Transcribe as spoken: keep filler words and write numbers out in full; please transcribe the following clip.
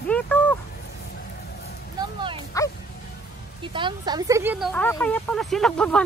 Dito. No more. Ay! Kita mo, sabi sa inyo, no more. Ah, kaya pala sila babalik.